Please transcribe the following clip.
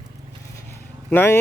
ใน